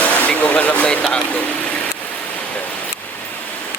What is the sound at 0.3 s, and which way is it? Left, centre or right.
Speech, left.